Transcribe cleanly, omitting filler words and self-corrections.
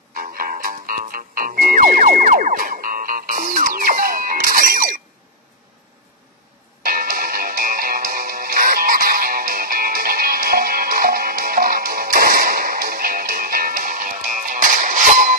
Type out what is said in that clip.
(no speech)